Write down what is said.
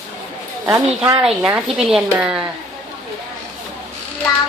แล้วมีท่าอะไรอีกนะที่ไปเรียนมา เรา